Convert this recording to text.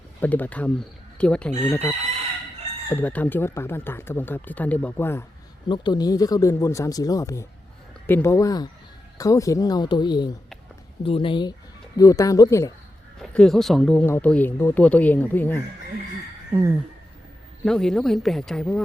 ปฏิบัติธรรมที่วัดแห่งนี้นะครับ ปฏิบัติธรรมที่วัดป่าบ้านตาดครับผมครับที่ท่านได้บอกว่านกตัวนี้ที่เขาเดินวน3-4 รอบนี่ เป็นเพราะว่าเขาเห็นเงาตัวเอง อยู่ตามรถนี่แหละ คือเขาส่องดูเงาตัวเอง ดูตัวตัวเองอ่ะพูดง่ายๆ เราเห็นแล้วก็เห็นแปลกใจเพราะว่า